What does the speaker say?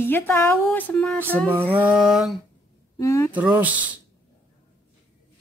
Iya tahu Semarang. Semarang. Terus.